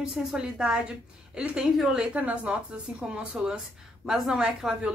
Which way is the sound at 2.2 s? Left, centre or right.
Right.